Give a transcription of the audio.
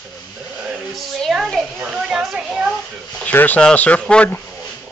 Nice. Leon, did you go down the hill? Sure it's not a surfboard?